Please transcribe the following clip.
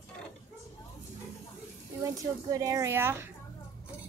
We went to a good area.